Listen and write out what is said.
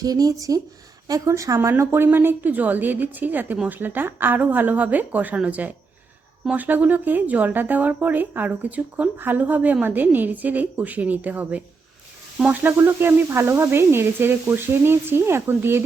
নিয়েছি। এখন সামান্য পরিমাণে একটু জল দিয়ে দিচ্ছি যাতে মশলাটা আরও ভালোভাবে কষানো যায়। মশলাগুলোকে জলটা দেওয়ার পরে আরও কিছুক্ষণ ভালোভাবে আমাদের নেড়েচেড়ে কষিয়ে নিতে হবে। মশলাগুলোকে আমি ভালোভাবে নেড়েচেড়ে কষিয়ে নিয়েছি। এখন দিয়ে